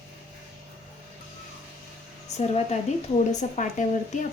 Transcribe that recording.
सर्वात आधी थोडंसं पाट्यावरती.